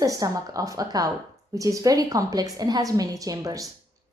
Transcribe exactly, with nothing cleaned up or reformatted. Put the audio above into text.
The stomach of a cow, which is very complex and has many chambers.